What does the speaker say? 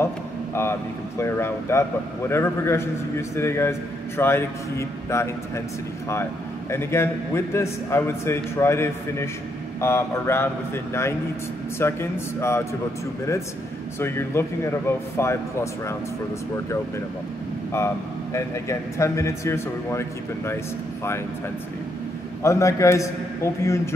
You can play around with that, but whatever progressions you use today, guys, try to keep that intensity high. And again, with this, I would say try to finish around within 90 seconds to about 2 minutes. So you're looking at about 5+ rounds for this workout minimum. And again, 10 minutes here, so we want to keep a nice high intensity. Other than that, guys, hope you enjoy.